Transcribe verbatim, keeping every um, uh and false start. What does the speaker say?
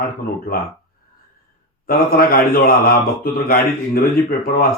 करून उठला. तरा तरा गाडीजवळ आला. बघतो तर गाडीत इंग्रजी पेपर वाच.